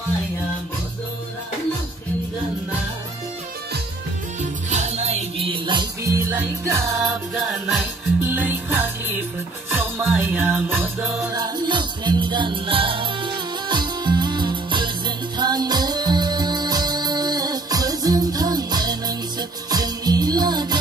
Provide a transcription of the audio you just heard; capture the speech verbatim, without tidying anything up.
माया मदरा लंपेन गानना खानाय बिलाइ बिलाइ गाब गानाय लै फाग्लिफोर समाया मदरा लंपेन गानना। बोजों थाङो बोजों थाङो नोंसोर जोंनि।